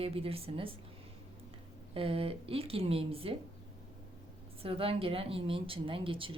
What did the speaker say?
Yapabilirsiniz. İlk ilmeğimizi sıradan gelen ilmeğin içinden geçiriyoruz.